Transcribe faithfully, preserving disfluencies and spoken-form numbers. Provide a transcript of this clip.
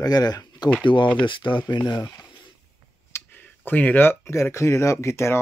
I gotta go through all this stuff and uh, clean it up. Gotta clean it up, get that all.